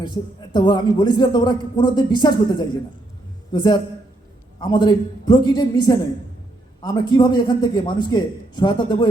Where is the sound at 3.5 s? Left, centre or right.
Centre.